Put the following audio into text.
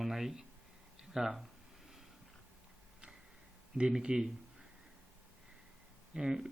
ఉన్నాయి. ఇక దీనికి.